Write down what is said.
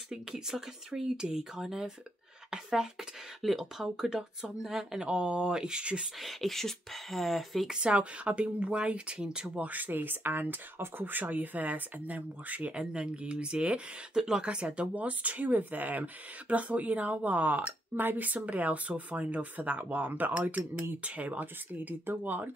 I think it's like a 3D kind of effect, little polka dots on there, and oh, it's just perfect. So I've been waiting to wash this and of course show you first and then wash it and then use it. Like I said, there was two of them, but I thought, you know what, maybe somebody else will find love for that one, but I didn't need two, I just needed the one.